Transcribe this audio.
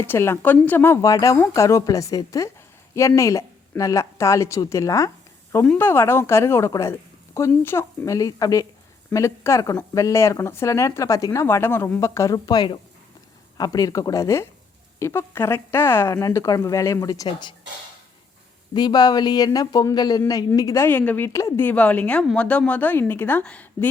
வச்சிடலாம். கொஞ்சமாக வடவும் கருவேப்பிலை சேர்த்து எண்ணெயில் நல்லா தாளித்து ஊற்றிடலாம். ரொம்ப வடவும் கருக விடக்கூடாது. கொஞ்சம் அப்படியே மெழுக்காக இருக்கணும், வெள்ளையாக இருக்கணும். சில நேரத்தில் பார்த்திங்கன்னா வடவம் ரொம்ப கருப்பாயிடும், அப்படி இருக்கக்கூடாது. இப்போ கரெக்டாக நண்டு குழம்பு வேலையை முடிச்சாச்சு. தீபாவளி என்ன, பொங்கல் என்ன, இன்றைக்கி தான் எங்கள் வீட்டில் தீபாவளிங்க. மொத இன்றைக்கி தான்.